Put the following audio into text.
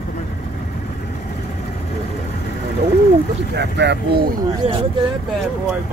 Oh, look at that bad boy. Ooh, yeah, look at that bad boy.